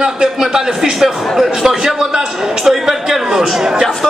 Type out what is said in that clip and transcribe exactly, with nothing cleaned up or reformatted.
να το εκμεταλλευτεί στοχεύοντας στο υπερκέρδος. Και αυτό